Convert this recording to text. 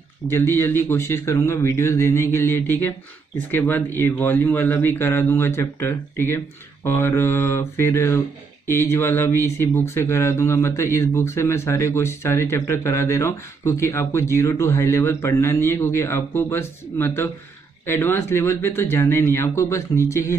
जल्दी जल्दी कोशिश करूँगा वीडियोस देने के लिए, ठीक है। इसके बाद ये वॉल्यूम वाला भी करा दूंगा चैप्टर, ठीक है, और फिर एज वाला भी इसी बुक से करा दूंगा। मतलब इस बुक से मैं सारे चैप्टर करा दे रहा हूँ, क्योंकि आपको 0 to high level पढ़ना नहीं है, क्योंकि आपको बस मतलब एडवांस लेवल पे तो जाना ही नहीं है, आपको बस नीचे ही।